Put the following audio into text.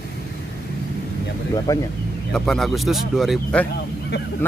8 nya? 8 Agustus 2000.